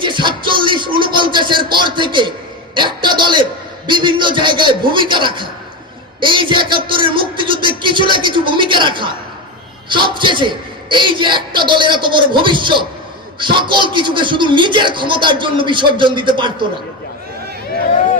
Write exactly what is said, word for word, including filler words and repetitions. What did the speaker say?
যে সাতচল্লিশ উনপঞ্চাশের পর থেকে একটা দলের বিভিন্ন জায়গায় ভূমিকা রাখা, এই যে একাত্তরের মুক্তিযুদ্ধে কিছু না কিছু ভূমিকা রাখা, সবশেষে এই যে একটা দলের এত বড় ভবিষ্যৎ, সকল কিছুকে শুধু নিজের ক্ষমতার জন্য বিসর্জন দিতে পারতো না।